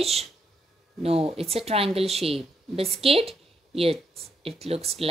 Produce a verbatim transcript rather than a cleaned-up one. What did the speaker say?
No, it's a triangle shape. Biscuit? Yes, it looks like.